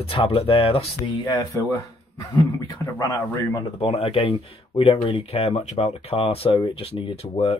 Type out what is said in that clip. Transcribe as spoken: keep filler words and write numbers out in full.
The tablet there, that's the air filter. We kind of ran out of room under the bonnet again. We don't really care much about the car, so it just needed to work.